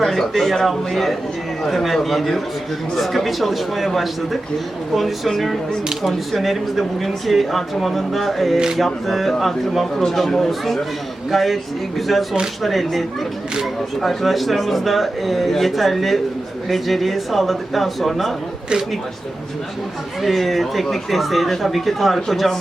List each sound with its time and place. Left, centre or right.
0.0 s speech: centre
8.5 s mantra: centre
8.8 s speech: centre
20.2 s speech: centre